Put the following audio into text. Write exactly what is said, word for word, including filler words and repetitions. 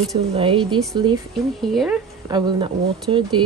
To lay this leaf in here. I will not water this.